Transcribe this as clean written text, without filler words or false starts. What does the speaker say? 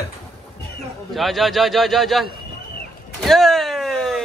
যা যা যা যা যা যা।